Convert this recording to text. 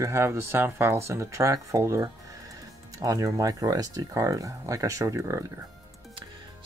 You have the sound files in the track folder on your micro SD card, like I showed you earlier.